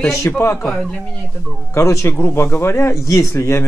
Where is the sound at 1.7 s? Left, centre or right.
Left.